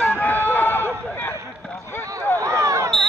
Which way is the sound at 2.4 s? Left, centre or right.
Right.